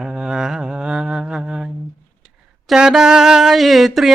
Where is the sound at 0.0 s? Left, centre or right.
Centre.